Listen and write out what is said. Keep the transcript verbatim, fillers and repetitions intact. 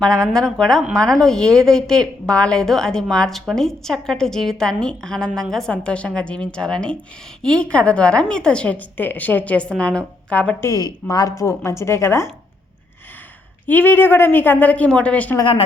మనమందరం కూడా మనలో ఏదైతే బాగాలేదో అది మార్చుకొని చక్కటి జీవితాన్ని ఆనందంగా సంతోషంగా జీవించాలని ఈ కథ ద్వారా మీతో షేర్ షేర్ చేస్తున్నాను. కాబట్టి మార్పు మంచిదే కదా. ఈ వీడియో కూడా మీకు అందరికీ మోటివేషనల్గా.